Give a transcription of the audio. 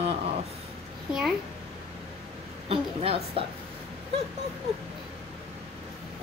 Off. Here. Now it's stuck.